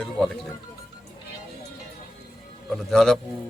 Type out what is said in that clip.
వాళ్ళకి లేదు. వాళ్ళు దాదాపు.